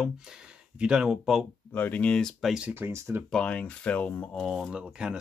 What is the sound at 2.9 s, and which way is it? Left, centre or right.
Speech, right.